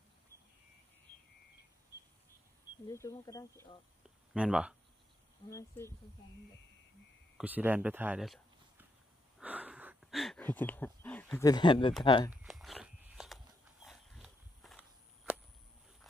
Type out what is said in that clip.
ຢູ່ສູງມັນກຳລັງຊິອອກ. ແມ່ນບໍ່? ກູຊິແລ່ນໄປຖ່າຍເດ້ ກູຊິແລ່ນໄປຖ່າຍ.